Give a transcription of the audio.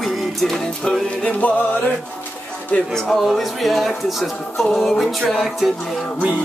We didn't put it in water. It was always reactive since before we tracked it. We